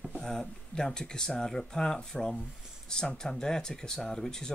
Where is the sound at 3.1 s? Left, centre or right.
Centre.